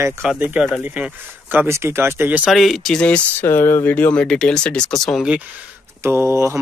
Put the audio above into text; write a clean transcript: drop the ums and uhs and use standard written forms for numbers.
खादें क्या डाली हैं, कब इसकी काश्त है, ये सारी चीज़ें इस वीडियो में डिटेल से डिस्कस होंगी। तो हम।